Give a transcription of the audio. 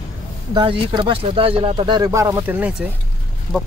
दाजी इकडे बसल्या, दाजीला आता डायरेक्ट बारामतीला न्यायचंय.